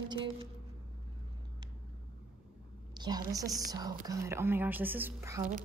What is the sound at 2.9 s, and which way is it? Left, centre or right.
A woman's voice, centre.